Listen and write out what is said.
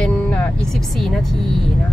เป็นอีก 14 นาทีนะ